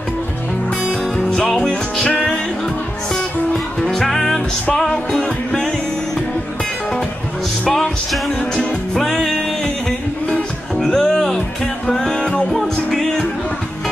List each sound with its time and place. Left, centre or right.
1.3 s music: centre
3.9 s music: centre
7.6 s music: centre
9.0 s music: centre
12.4 s music: centre